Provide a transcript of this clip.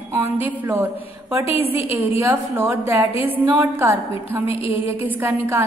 On the floor. What is the area of floor that is not carpet? हमें area किसका निकालना?